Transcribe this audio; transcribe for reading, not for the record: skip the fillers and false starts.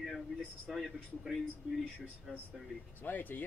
У меня есть основания, то, что украинцы были еще в 17 веке. Смотрите,